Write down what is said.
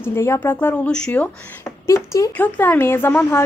Yapraklar oluşuyor. Bitki kök vermeye zaman